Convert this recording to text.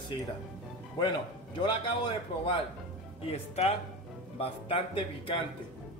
Bueno, yo la acabo de probar y está bastante picante.